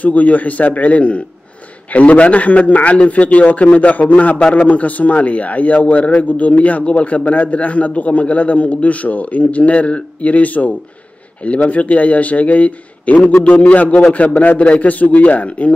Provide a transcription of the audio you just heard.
Sugayo xisaab celin. Xildhibaan Axmed Macalin Fiqi oo ka mid ah xubnaha Baarlamaanka Soomaaliya ayaa weeraray guddoomiyaha gobolka Banaadir ahna duqa magaalada Muqdisho, Injineer Yariisow. Xildhibaan Fiqi ayaa sheegay in guddoomiyaha gobolka Banaadir ay ka sugayaan in.